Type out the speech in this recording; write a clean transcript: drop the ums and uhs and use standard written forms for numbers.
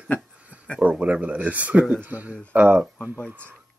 Or whatever that is. Whatever that stuff is. Fun bites.